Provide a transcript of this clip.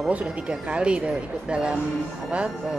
Prabowo sudah 3 kali ikut dalam